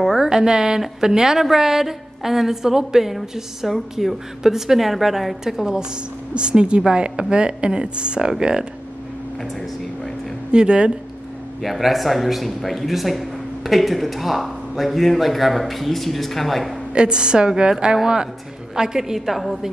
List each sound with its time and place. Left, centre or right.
0.2 s a woman's voice: centre
6.3 s speech: right
9.4 s a sound: centre
10.5 s speech: right
11.6 s speech: centre
16.9 s a woman's voice: right; by 19.7 s centre